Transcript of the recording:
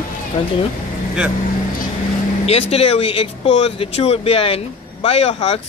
Continue. Yeah. Yesterday we exposed the truth behind biohacks.